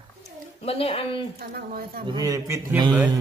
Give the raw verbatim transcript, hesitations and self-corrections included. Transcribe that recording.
มันเนี่ยอัน มีปิดทิมเลย